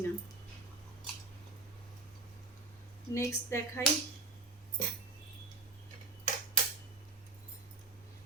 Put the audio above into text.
না। নেক্সট দেখাই।